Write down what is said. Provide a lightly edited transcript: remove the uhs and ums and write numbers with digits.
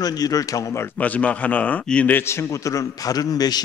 일을 경험할. 마지막 하나, 이 네 친구들은 바른 메시.